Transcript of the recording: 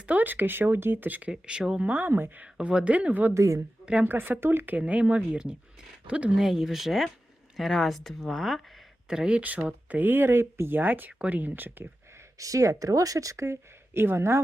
Листочки, що у діточки, що у мами, в один в один. Прям красотульки неймовірні. Тут в неї вже раз, два, три, чотири, п'ять корінчиків. Ще трошечки, і вона.